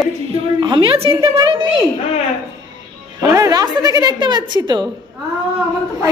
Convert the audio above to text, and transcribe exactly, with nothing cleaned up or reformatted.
আমিও চিনতে পারিনি, আমরা রাস্তা থেকে দেখতে পাচ্ছি তো।